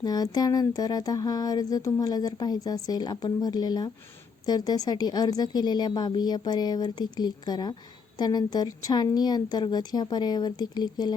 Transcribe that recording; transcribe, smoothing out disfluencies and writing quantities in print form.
त्यानंतर आता हा अर्ज तुम्हाला जर पाहायचा असेल आपण भरलेला, तर त्यासाठी अर्ज केलेल्या बाबी या पर्यायावरती क्लिक करा. त्यानंतर छाननी अंतर्गत ह्या पर्यायावरती क्लिक केल्या.